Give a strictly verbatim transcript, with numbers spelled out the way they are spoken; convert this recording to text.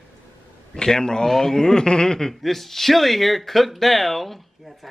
Camera hog. This chili here cooked down.